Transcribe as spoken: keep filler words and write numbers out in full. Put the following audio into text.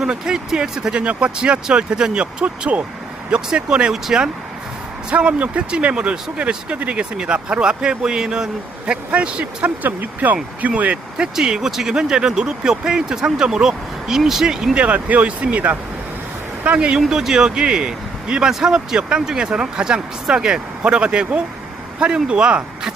오늘은 케이티엑스 대전역과 지하철 대전역 초초 역세권에 위치한 상업용 택지 매물을 소개를 시켜드리겠습니다. 바로 앞에 보이는 백팔십삼 점 육 평 규모의 택지이고 지금 현재는 노루표 페인트 상점으로 임시 임대가 되어 있습니다. 땅의 용도 지역이 일반 상업지역 땅 중에서는 가장 비싸게 거래가 되고 활용도와